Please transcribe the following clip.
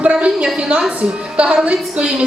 Управління фінансів Кагарлицької.